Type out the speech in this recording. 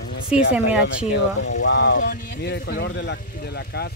Sí, se mira chivo. Como, wow. Mire el color de la casa.